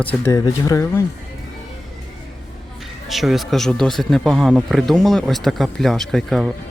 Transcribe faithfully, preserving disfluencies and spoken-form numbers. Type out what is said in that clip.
двадцять дев'ять гривень. Що я скажу, досить непогано придумали. Ось така пляшка, яка